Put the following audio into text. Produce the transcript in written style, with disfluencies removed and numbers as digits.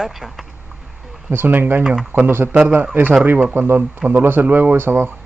Es un engaño. Cuando se tarda es arriba, cuando lo hace luego es abajo.